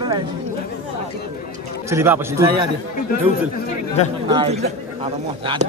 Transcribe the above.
चली बाबा.